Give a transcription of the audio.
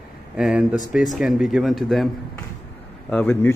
And the space can be given to them with mutual.